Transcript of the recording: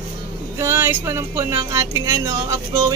Guys, punong-puno ang ating ano, upgoing.